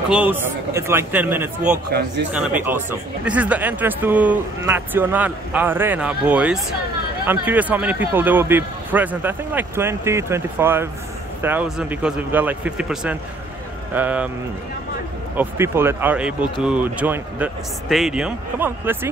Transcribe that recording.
Close, it's like 10 minutes walk. It's gonna be awesome. This is the entrance to Național Arena, boys. I'm curious how many people there will be present. I think like 20, 25,000, because we've got like 50% of people that are able to join the stadium. Come on, let's see.